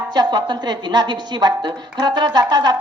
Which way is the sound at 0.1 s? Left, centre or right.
Right.